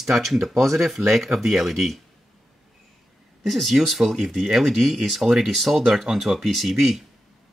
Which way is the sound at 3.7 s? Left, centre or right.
Centre.